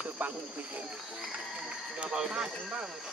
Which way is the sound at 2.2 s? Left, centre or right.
Right.